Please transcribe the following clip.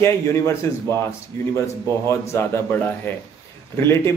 क्या है? Universe is vast, universe बहुत ज्यादा बड़ा है। रिलेटिव।